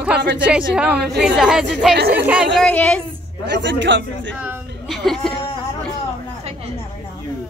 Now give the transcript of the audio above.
Concentration, home, and freeze hesitation category is. I said conversation. I don't know. I'm not in that right now.